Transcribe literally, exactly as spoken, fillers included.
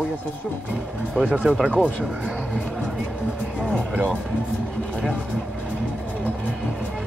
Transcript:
Voy a hacer yo. Podés hacer otra cosa. No, pero... Mirá.